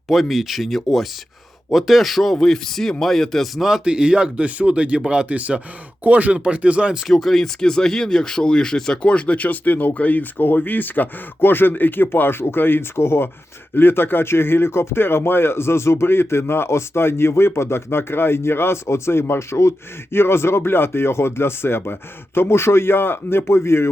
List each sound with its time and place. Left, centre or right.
0.1 s speech: centre
3.5 s speech: centre
3.8 s speech: right
4.4 s speech: right
6.3 s speech: right
7.1 s speech: centre
7.6 s speech: centre; by 13.3 s left
13.7 s a man's voice: left
22.4 s a man's voice: left